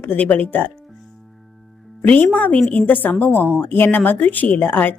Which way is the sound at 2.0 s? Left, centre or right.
Left.